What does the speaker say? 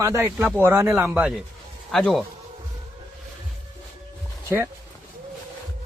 પાંદા એટલા પહોળા ને લાંબા છે. આ જુઓ છે.